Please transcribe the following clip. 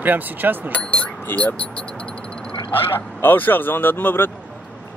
Прямо сейчас нужно? Иә. Ау, Шах, звондадың ба, брат?